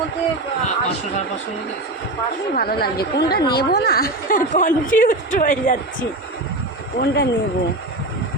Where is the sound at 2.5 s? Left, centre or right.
Left.